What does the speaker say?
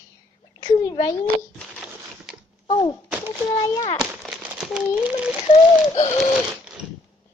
มันคืออะไรนี่ โอ้มันคืออะไรอ่ะ นี่มันคือ